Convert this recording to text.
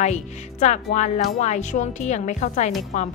จากวันและวัยช่วงที่ยังไม่เข้าใจในความ